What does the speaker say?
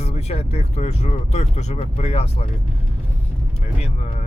Зазвичай той, хто живе в Переяславі, він